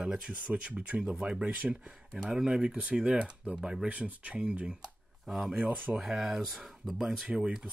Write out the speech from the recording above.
That lets you switch between the vibration, and I don't know if you can see there, the vibration's changing. It also has the buttons here where you can